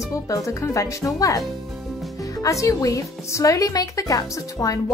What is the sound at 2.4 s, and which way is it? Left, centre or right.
Speech, left.